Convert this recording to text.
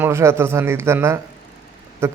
നമ്മുടെ ക്ഷേത്ര സന്നിധിയിൽ തന്നെ.